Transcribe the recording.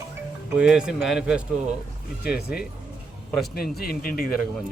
పోయేసి మేనిఫెస్టో ఇచ్చేసి ప్రశ్నించి ఇంటింటికి తిరగమని.